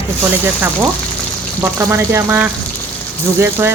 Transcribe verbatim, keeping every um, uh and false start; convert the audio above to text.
শেষলৈকে চাব। বৰ্তমান এতিয়া আমাৰ যোগেশ্বৰে।